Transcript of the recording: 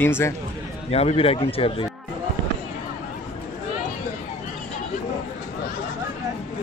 हैं, यहाँ पे भी रैगिंग चल रही है।